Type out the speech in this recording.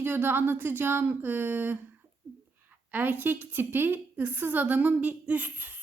Videoda anlatacağım erkek tipi ıssız adamın bir üst